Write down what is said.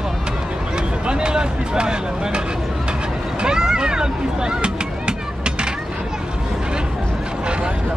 Vanilla pistachio. Vanilla. Vanilla pistachio.